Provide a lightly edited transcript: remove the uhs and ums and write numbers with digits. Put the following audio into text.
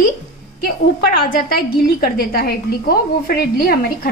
के ऊपर आ जाता है, गीली कर देता है इडली को, वो फिर इडली हमारी खराब।